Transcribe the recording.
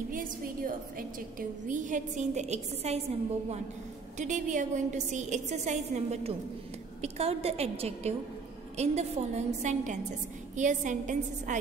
Previous video of adjective, we had seen the exercise number 1. Today we are going to see exercise number 2. Pick out the adjective in the following sentences. Here sentences are